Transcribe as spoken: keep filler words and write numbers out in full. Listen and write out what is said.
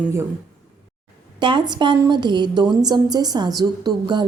घेऊ. त्याच पॅनमध्ये दोन चमचे साजूक तूप घालून.